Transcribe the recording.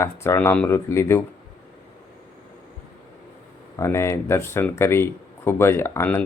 ચરણામૃત લીધું અને દર્શન કરી ખૂબ જ આનંદ.